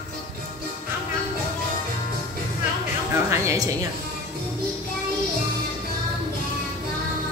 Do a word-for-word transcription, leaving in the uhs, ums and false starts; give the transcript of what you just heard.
Ờ, hãy nhảy chị nha.